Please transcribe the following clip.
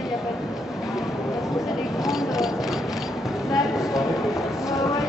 Il n'y a pas de... De toute façon, c'est des grandes salles. Ouais.